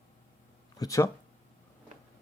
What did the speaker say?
그렇죠?